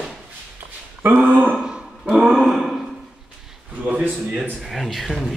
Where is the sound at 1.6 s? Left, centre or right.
Centre.